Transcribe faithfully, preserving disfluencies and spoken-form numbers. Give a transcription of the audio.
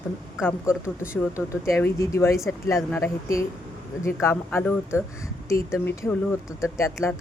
आपण काम करत होतो, शिवत होतो, त्यावेळी जे दिवाळीसाठी लागणार आहे ते जे काम आलं होतं ते इथं मी ठेवलं होतं. तर त्यातलं आता.